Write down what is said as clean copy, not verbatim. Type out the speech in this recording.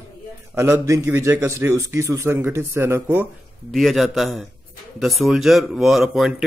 अलाउद्दीन की विजय का श्रेय उसकी सुसंगठित सेना को दिया जाता है। The soldier were appointed.